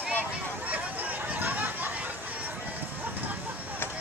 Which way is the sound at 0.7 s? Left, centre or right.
Right.